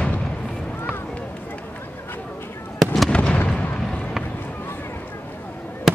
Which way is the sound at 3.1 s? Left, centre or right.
Left.